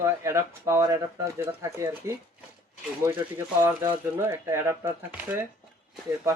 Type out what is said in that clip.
Power adapter যেটা থাকে আর কি, এই মনিটরটিকে পাওয়ার দেওয়ার জন্য একটা অ্যাডাপ্টার থাকছে। এর।